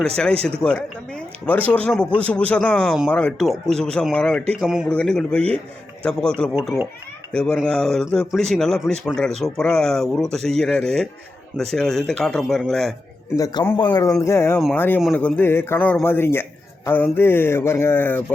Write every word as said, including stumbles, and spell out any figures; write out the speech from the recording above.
சிலையை செதுக்குவார். வருஷம் வருஷம் நம்ம புதுசு புதுசாக தான் மரம் வெட்டுவோம். புதுசு புதுசாக மரம் வெட்டி கம்பம் பிடுங்கன்னு கொண்டு போய் தெப்ப குளத்தில் போட்டுருவோம். இது பாருங்கள், அவர் வந்து ஃபினிஷிங் நல்லா ஃபினிஷ் பண்ணுறாரு. சூப்பராக உருவத்தை செய்கிறாரு. இந்த இதை காட்டுறோம் பாருங்களேன். இந்த கம்பங்கிறது வந்துங்க மாரியம்மனுக்கு வந்து கணவர் மாதிரிங்க. அதை வந்து பாருங்கள்.